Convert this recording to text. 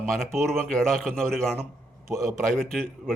മനഃപൂർവ്വം കേടാക്കുന്നവർ കാണും. പ്രൈവറ്റ്.